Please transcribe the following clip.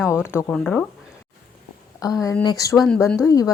ಅವ್ರು ತೊಗೊಂಡ್ರು. ನೆಕ್ಸ್ಟ್ ಒಂದು ಬಂದು ಇವಾಗ.